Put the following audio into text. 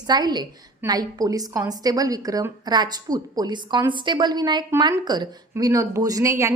Jayle, Naik, police constable Vikram Rajput, police constable Vinayak Mankar, Vinod Bhojane यांनी.